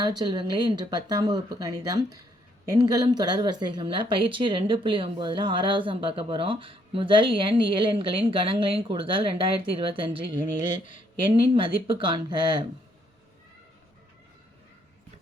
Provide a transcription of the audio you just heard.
செல்வங்களே, இன்று 10ஆம் வகுப்பு கணிதம் எண்களும் தொடர் வரிசைகளும்ல பயிற்சி 2.9 ஆறாவது சம் பார்க்க போகிறோம். முதல் எண் இயல் எண்களின் கணங்களின் கூடுதல் 2025 எனில் எண்ணின் மதிப்பு காண்க.